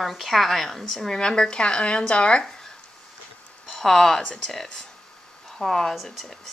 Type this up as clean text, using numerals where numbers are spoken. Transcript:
Cations. And remember, cations are positive. Positive.